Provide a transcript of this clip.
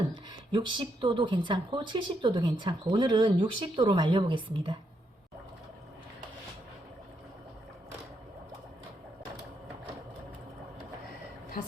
60도도 괜찮고 70도도 괜찮고 오늘은 60도로 말려보겠습니다.